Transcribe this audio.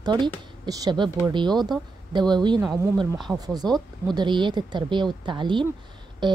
البيطري، الشباب والرياضة، دواوين عموم المحافظات، مديريات التربية والتعليم.